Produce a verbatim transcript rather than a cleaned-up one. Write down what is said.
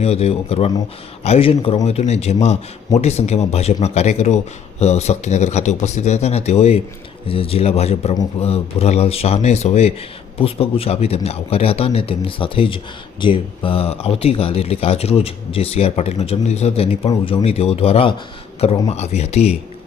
કરવાનું આયોજન કરવામાં આવ્યું હતું અને જેમાં મોટી સંખ્યામાં ભાજપના કાર્યકરો અ, શક્તિનગર ખાતે ઉપસ્થિત રહ્યા હતા અને તેઓએ જિલ્લા ભાજપ પ્રમુખ અ, ભૂરાલાલ શાહને સૌએ પુષ્પગુચ્છ આપી તેમને આવકાર્યા હતા અને તેમની સાથે જ જે અ, આવતીકાલે એટલે કે આજરોજ જે સી આર પાટીલનો જન્મદિવસ હતો તેની પણ ઉજવણી તેઓ દ્વારા કરવામાં આવી હતી.